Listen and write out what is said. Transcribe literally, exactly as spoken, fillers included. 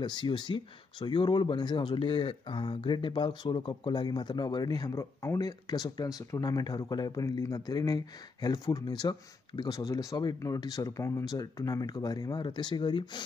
COC. सो यो role भने चाहिँ हजुरले ग्रेट नेपाल सोलो कपको लागि मात्र नभएर नि हाम्रो आउने clash of clans टुर्नामेन्टहरूको लागि पनि लिन धेरै नै हेल्पफुल हुनेछ, because हजुरले सबै नोटिसहरू पाउनुहुन्छ टुर्नामेन्टको बारेमा। र त्यसै गरी।